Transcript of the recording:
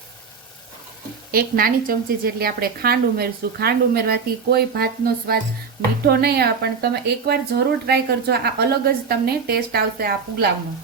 એક નાની ચમચી જેટલી આપણે ખાંડ ઉમેરશું. ખાંડ ઉમેરવાથી કોઈ ભાતનો સ્વાદ મીઠો નહીં આવે, પણ તમે એકવાર જરૂર ટ્રાય કરજો, આ અલગ જ તમને ટેસ્ટ આવશે આ પુલાવનો.